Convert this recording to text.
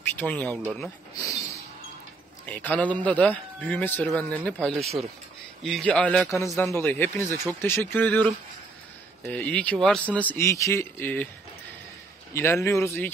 Piton yavrularını. Kanalımda da büyüme serüvenlerini paylaşıyorum. İlgi alakanızdan dolayı hepinize çok teşekkür ediyorum. İyi ki varsınız, iyi ki ilerliyoruz, iyi.